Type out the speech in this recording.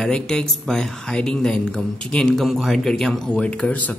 Direct tax by hiding the income, ठीक है, income को हाइड करके हम अवॉइड कर सकते।